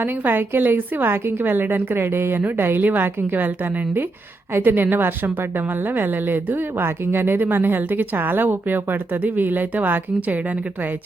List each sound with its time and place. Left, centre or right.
0.0 s a woman's voice: right